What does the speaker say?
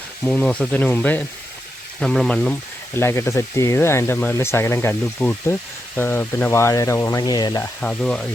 3 ദിവസത്തിന് മുമ്പേ നമ്മൾ മണ്ണും എല്ലാം ഇട്ട് സെറ്റ് ചെയ്ത് അതിന്റെ മുകളിൽ ശകലം കല്ലുപ്പ് ഇട്ട് പിന്നെ വാഴയുടെ ഉണങ്ങിയ ഇല അത്.